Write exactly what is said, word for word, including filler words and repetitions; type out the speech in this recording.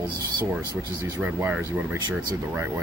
Source, which is these red wires. You want to make sure it's in the right way.